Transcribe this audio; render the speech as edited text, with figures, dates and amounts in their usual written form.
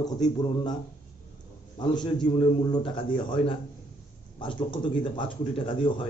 ক্ষতিপূরণ না, মানুষের জীবনের মূল্য টাকা দিয়ে হয় না। 5 লক্ষ তো কি 5 কোটি টাকা দিয়েও হয়।